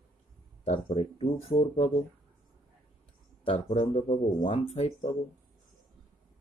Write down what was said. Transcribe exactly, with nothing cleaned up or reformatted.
তারপরে two four পাবো, তারপরে আমরা পাবো ওয়ান ফাইভ পাবো।